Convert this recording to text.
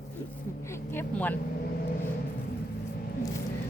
เก็บม่วน